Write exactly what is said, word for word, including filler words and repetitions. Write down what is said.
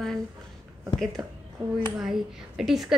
Okay तो कोई भाई, बट इसका।